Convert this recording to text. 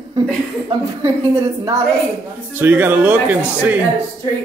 I'm praying that it's not us. So you got to look and see.